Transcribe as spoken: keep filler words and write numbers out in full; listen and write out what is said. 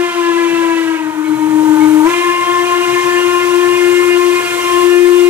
(no speech)